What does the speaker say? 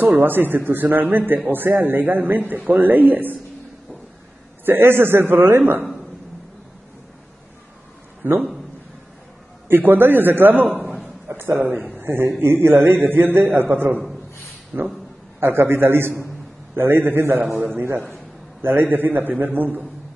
Lo hace institucionalmente, o sea, legalmente, con leyes. Ese es el problema, ¿no? Y cuando alguien reclama, aquí está la ley. Y la ley defiende al patrón, ¿no? Al capitalismo. La ley defiende a la modernidad. La ley defiende al primer mundo.